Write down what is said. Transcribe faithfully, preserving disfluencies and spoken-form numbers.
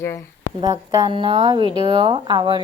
भक्तांनो, video आवडला.